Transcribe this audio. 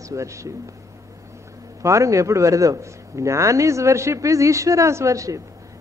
Worship. பாருங்க எப்படி வருதோ. Jnani's worship is Ishvara's worship.